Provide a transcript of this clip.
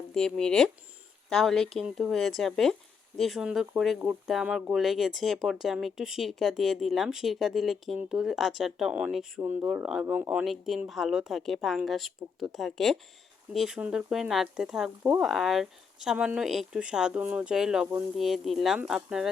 দিয়ে মেরে, তাহলে কিন্তু হয়ে যাবে। দিয়ে সুন্দর করে গুড়টা আমার গলে গেছে। এ পর্যায়ে আমি একটু সিরকা দিয়ে দিলাম। সিরকা দিলে কিন্তু আচারটা অনেক সুন্দর এবং অনেক দিন ভালো থাকে, ফাঙ্গাস মুক্ত থাকে। দিয়ে সুন্দর করে নাড়তে থাকবো আর সামান্য একটু স্বাদ অনুযায়ী লবণ দিয়ে দিলাম। আপনারা